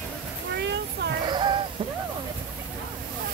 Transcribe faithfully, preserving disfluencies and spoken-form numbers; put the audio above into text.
For you, sorry.